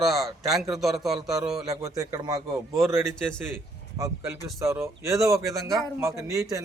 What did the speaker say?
Tanker ద్వారా తోలుతారు, లేకపోతే ఇక్కడ మాకు బోర్ రెడీ చేసి మాకు కల్పిస్తారు. ఏదో ఒక విధంగా మాకు నీటి.